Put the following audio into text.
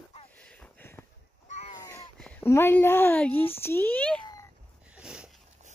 My love, you see?